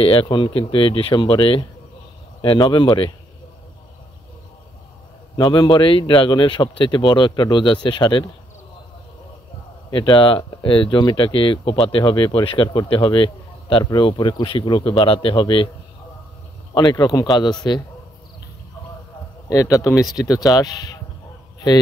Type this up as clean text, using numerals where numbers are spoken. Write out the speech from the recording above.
এখন কিন্তু এই ডিসেম্বরে, নভেম্বরেই ড্রাগনের সবচাইতে বড় একটা ডোজ আছে সারের। এটা জমিটাকে কোপাতে হবে, পরিষ্কার করতে হবে, তারপরে উপরে কুশিগুলোকে বাড়াতে হবে, অনেক রকম কাজ আছে। এটা তো মিশ্রিত চাষ, সেই।